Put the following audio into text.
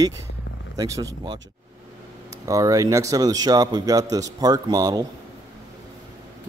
Thanks for watching. All right, next up in the shop, we've got this park model.